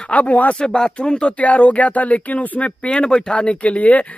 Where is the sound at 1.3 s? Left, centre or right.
Left.